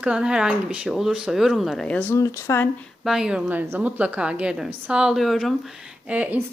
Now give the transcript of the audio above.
Kalan herhangi bir şey olursa yorumlara yazın lütfen. Ben yorumlarınıza mutlaka geri dönüş sağlıyorum.